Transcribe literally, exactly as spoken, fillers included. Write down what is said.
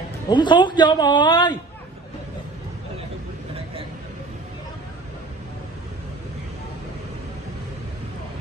Uống thuốc vô bò ơi.